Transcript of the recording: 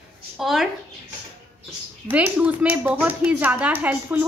और weight lose में बहुत ही ज़्यादा हेल्पफुल।